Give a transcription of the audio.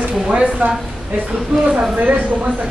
Como esta, estructuras al revés como esta.